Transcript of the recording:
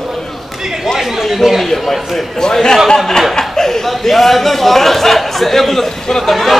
Why you not here, my friend? Why you not here? C'est.